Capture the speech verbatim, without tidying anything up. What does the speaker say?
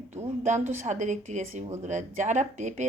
দুর্দান্ত স্বাদের একটি রেসিপি বন্ধুরা। যারা পেঁপে।